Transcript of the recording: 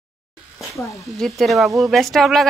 ଜିତେ ରେ ବାବୁ, best of luck.